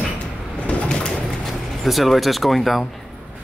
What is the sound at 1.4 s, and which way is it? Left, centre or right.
Speech, centre.